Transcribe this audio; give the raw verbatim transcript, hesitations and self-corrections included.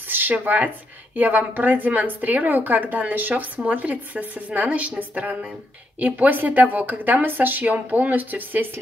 Сшивать, я вам продемонстрирую, как данный шов смотрится с изнаночной стороны. И после того, когда мы сошьем полностью все